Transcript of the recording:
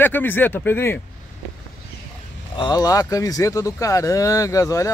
A camiseta, Pedrinho. Olha lá a camiseta do Carangas, olha